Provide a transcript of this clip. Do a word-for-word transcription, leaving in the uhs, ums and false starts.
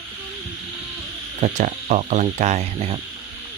ก็จะออกกำลังกายนะครับ